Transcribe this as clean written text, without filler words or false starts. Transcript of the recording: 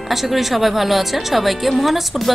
আশা করি সবাই ভালো আছেন। সবাইকে মোহনাস ফুটবল।